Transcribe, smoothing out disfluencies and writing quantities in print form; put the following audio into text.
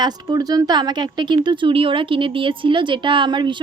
Last পর্যন্ত আমাকে একটা কিন্তু চুড়ি ওরা কিনে দিয়েছিল, যেটা আমার ভীষণ।